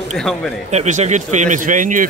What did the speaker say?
It was a good famous venue.